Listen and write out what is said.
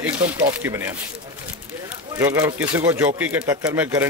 एकदम टॉप की बनियान, जो अगर किसी को जॉकी के टक्कर में।